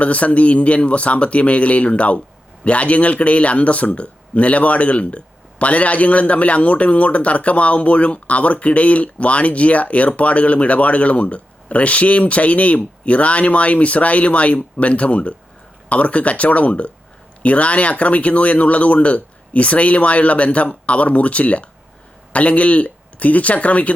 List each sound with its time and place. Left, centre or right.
0.0 s speech: left